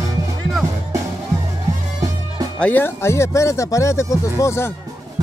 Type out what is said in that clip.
Ahí, espérate, aparéjate con tu esposa.